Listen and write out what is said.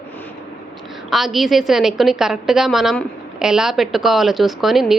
ఆ గీసేసిన నెక్కుని కరెక్ట్గా మనం ఎలా పెట్టుకోవాలో చూసుకొని.